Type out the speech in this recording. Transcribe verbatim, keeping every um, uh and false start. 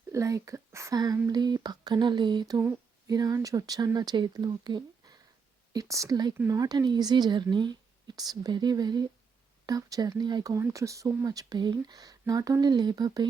Like family పక్కన లేదు, విరాంశ్ వచ్చాడు నా చేతిలోకి. It's like not an easy journey. It's very very tough journey. I gone through so much pain, not only labour pain.